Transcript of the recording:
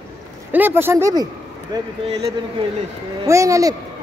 ليه عشان baby؟ Baby في 11 كيلو. وين لب؟